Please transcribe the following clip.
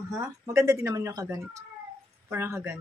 Maganda din naman yung nakaganito. Parang nakaganito.